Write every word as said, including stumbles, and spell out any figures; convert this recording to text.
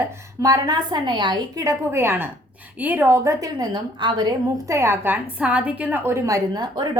മരണാസന്നയായി കിടക്കുകയാണ്. ഈ രോഗത്തിൽ നിന്നും അവരെ മുക്തയാക്കാൻ സാധിക്കുന്ന ഒരു മരുന്ന് ഒരു.